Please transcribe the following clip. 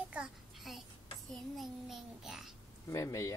呢個係閃靈靈嘅。咩味啊？